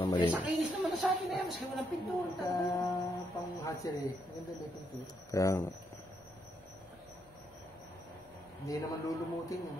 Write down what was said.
Eh, sa kinis naman na sa atin na yan, maski walang pintura. Pagka pang hatchery, maganda may pintura. Kaya nga. Hindi naman lulumutin yun.